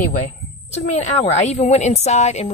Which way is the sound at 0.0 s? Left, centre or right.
Left.